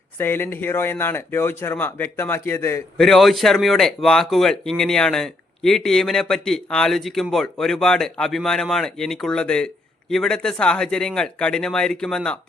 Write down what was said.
Silent hero എന്നാണ് രോഹിത് ശർമ്മ വ്യക്തമാക്കിയത്. രോഹിത് ശർമ്മയുടെ വാക്കുകൾ ഇങ്ങനെയാണ്: ഈ ടീമിനെ പറ്റി ആലോചിക്കുമ്പോൾ ഒരുപാട് അഭിമാനമാണ് എനിക്കുള്ളത്. ഇവിടുത്തെ സാഹചര്യങ്ങൾ കഠിനമായിരിക്കുമെന്ന